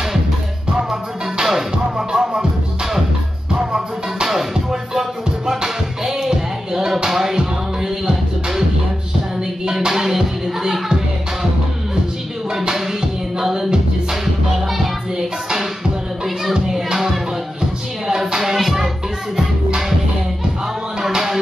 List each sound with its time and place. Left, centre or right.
0.7 s music: right
4.3 s music: centre
9.7 s music: centre
12.5 s music: centre
15.1 s music: centre
18.0 s music: centre